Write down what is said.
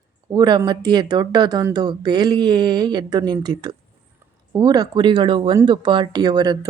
ಊರ ಮಧ್ಯೆ ದೊಡ್ಡದೊಂದು ಬೇಲಿಯೇ ಎದ್ದು ನಿಂತಿತು. ಊರ ಕುರಿಗಳು ಒಂದು ಪಾರ್ಟಿಯವರದ್ದು.